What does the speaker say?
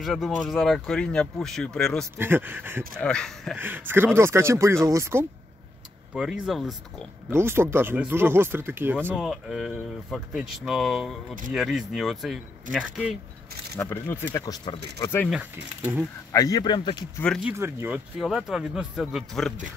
Вже думав, що зараз коріння пущу і приросту. Скажи, будь ласка, а чим порізав, листком? Порізав листком. Ну, листок, да, він дуже гострий такий, як це. Воно фактично от є різні, оцей м'який, наприклад, ну цей також твердий, оцей м'який. А є прям такі тверді-тверді. От фіолетова відноситься до твердих.